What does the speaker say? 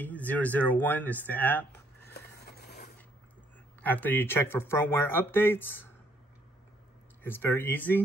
001 is the app. After you check for firmware updates, it's very easy.